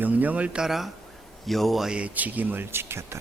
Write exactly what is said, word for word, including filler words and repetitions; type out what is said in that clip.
명령을 따라 여호와의 직임을 지켰더라.